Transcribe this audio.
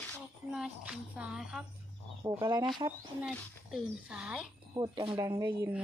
คุณนายตื่นสายครับ ปลูกอะไรนะครับ คุณนายตื่นสาย พูดดังๆได้ยิน